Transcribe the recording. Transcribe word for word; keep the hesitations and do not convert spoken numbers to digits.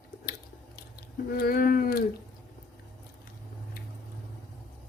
Mm.